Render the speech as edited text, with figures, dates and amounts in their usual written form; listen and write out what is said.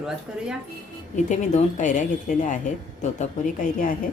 सुरुवात करूया. इथे मी दोन कैऱ्या घेतलेल्या आहेत. तोतापुरी कैरी आहे.